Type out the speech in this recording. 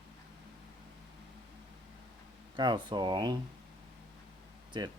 92 7